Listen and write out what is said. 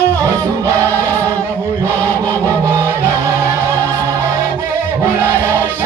Buzuba.